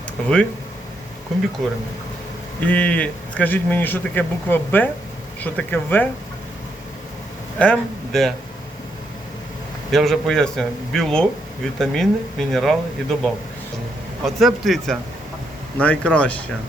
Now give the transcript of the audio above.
В комбікормі. І скажіть мені, що таке буква Б, що таке В, М, Д. Я вже пояснюю: білок, вітаміни, мінерали і добавки. Оце птиця найкраща.